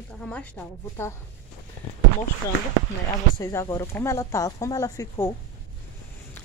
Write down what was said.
Tava mais tá. Eu vou tá mostrando, né, a vocês agora como ela tá, como ela ficou.